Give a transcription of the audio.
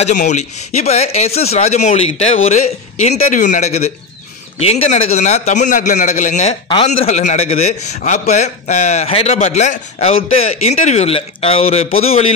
ராஜமௌலி. இப்போ எஸ் ராஜமௌலி கிட்ட ஒரு இன்டர்வியூ நடக்குது. எங்கே நடக்குதுன்னா தமிழ்நாட்டில் நடக்கலைங்க, ஆந்திராவில் நடக்குது. அப்போ ஹைதராபாத்தில் அவர்கிட்ட இன்டர்வியூ இல்லை, ஒரு பொது வழியில்.